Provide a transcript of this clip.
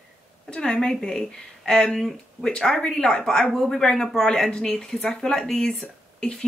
I don't know, maybe. Which I really like, but I will be wearing a bralette underneath because I feel like these, if